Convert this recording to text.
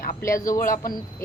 आपल्याजवळ आपण.